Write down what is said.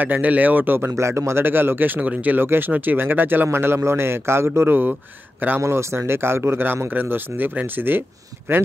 అండి layout open plot. మొదటగా location గురించి. లొకేషన్ వచ్చి వెంకటాచలం మండలంలోనే కాకుటూరు గ్రామంలో వస్తుందండి. కాకుటూరు గ్రామం క్రింద వస్తుంది ఫ్రెండ్స్ ఇది. ఫ్రెండ్స్.